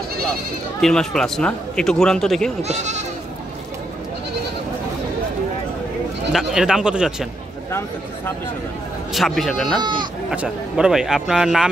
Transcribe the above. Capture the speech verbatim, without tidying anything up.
তিন মাস প্লাস না? একটু ঘুরান তো দেখি ওই পাশে। এর দাম কত যাচ্ছেন? দাম ছাব্বিশ হাজার। ছাব্বিশ হাজার না? আচ্ছা বড় ভাই, আপনার নাম?